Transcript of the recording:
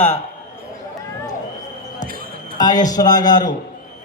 నాగేశ్వరరావు గారు.